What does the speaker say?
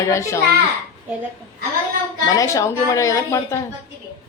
ಶಾವ್ಗಿ. ಅವಾಗ ನಾವು ಮನ್ಯಾಗ ಶಾವ್ಗಿ ಮಾಡ್ಯಾಳ, ಎದಕ್ ಮಾಡ್ತಾ? ಬರ್ತೀವಿ.